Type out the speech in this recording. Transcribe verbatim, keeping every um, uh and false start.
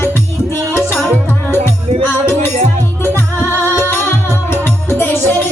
কৃতি সন্তান আবু সাইদ নাম। দেশের।